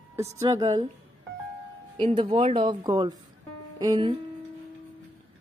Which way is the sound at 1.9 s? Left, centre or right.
Right.